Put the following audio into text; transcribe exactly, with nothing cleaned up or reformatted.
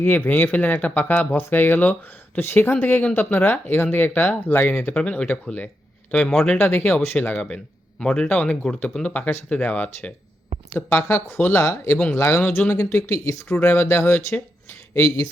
গিয়ে ভেঙে ফেললেন, একটা পাখা ভসকাই গেল, তো সেখান থেকে কিন্তু আপনারা এখান থেকে একটা লাগিয়ে নিতে পারবেন ওইটা খুলে। তবে মডেলটা দেখে অবশ্যই লাগাবেন, মডেলটা অনেক গুরুত্বপূর্ণ, পাখার সাথে দেওয়া আছে। তো পাখা খোলা এবং লাগানোর জন্য কিন্তু একটি স্ক্রুড্রাইভার দেওয়া হয়েছে। এই।